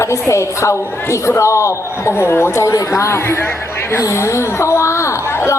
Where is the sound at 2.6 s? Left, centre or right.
Left.